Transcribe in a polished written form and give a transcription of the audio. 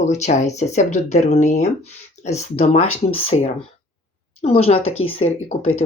Получається, це будуть деруни з домашнім сиром. Ну, можна такий сир і купити.